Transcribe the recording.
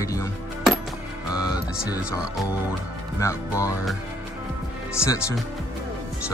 This is our old map bar sensor. So